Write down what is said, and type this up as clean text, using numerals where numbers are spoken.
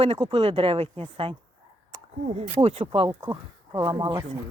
Ви не купили древитні, Сань. Кого? Оцю палку поламалася.